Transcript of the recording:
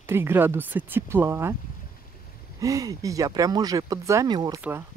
3 градуса тепла. И я прям уже подзамерзла.